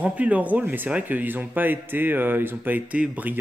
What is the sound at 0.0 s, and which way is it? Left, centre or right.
Speech, right.